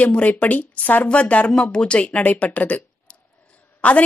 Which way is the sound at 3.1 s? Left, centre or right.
Centre.